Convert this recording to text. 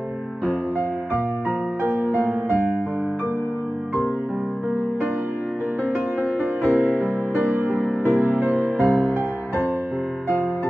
(no speech)